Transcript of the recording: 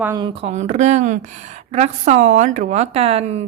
วังของเรื่อง รักซ้อนหรือว่าการ